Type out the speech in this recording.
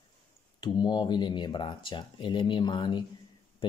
Tu muovi le mie braccia e le mie mani.